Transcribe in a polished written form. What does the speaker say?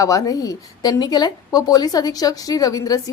आवाहनही त्यांनी केलंय व पोलीस अधीक्षक श्री रवींद्र सिंह.